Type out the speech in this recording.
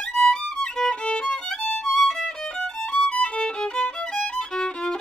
(no speech)